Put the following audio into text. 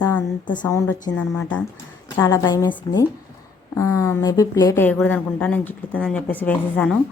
అంత సౌండ్ వచ్చిందనమాట. చాలా భయం వేసింది. మేబీ ప్లేట్ వేయకూడదు అనుకుంటా, నేను చిట్లుతుందని చెప్పేసి వేసేసాను.